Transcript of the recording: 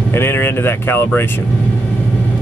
and enter into that calibration.